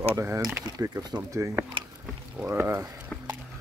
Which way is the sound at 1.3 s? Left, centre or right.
Right.